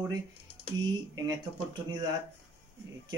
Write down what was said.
Y en esta oportunidad quiero